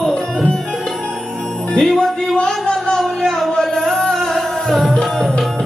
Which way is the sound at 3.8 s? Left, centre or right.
Centre.